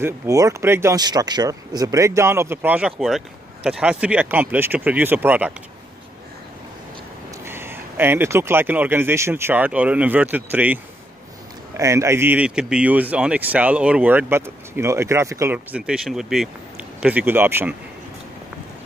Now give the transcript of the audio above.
The work breakdown structure is a breakdown of the project work that has to be accomplished to produce a product. And it looks like an organizational chart or an inverted tree. And ideally it could be used on Excel or Word, but a graphical representation would be a pretty good option.